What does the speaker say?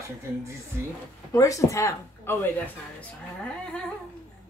Washington, D.C. Where's the town? Oh wait, that's not this one.